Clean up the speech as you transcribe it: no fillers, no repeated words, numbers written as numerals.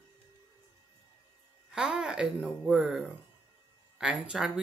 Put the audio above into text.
How in the world? I ain't trying to be.